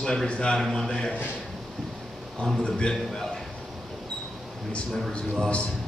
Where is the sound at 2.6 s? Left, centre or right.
Left.